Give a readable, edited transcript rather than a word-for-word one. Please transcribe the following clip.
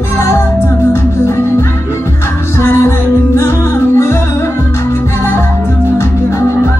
Shining light in our world. Give me that love down under.